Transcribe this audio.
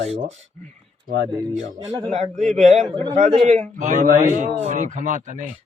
વાહ દેવી વાહ. નાગદી ભેમ પ્રસાદી. બાઈ, ઘણી ખમા તને.